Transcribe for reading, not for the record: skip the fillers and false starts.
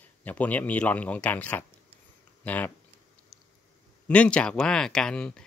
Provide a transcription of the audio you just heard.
เนี่ยพวกนี้มีลอนของการขัด นะครับ เนื่องจากว่าการ